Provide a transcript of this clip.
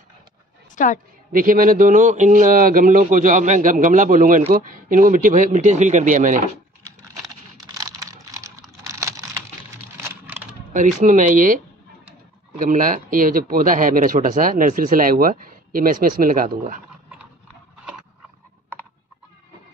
Start. देखिए मैंने दोनों इन गमलों को, जो अब मैं गमला बोलूँगा इनको मिट्टी से फिल कर दिया मैंने। और इसमें मैं ये गमला, ये जो पौधा है मेरा छोटा सा नर्सरी से लाया हुआ, ये मैं इसमें लगा दूँगा।